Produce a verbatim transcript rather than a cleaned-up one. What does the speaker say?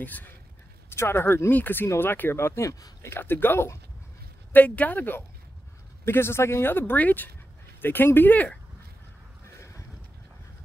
To try to hurt me because he knows I care about them. They got to go. They gotta go. Because it's like any other bridge, they can't be there.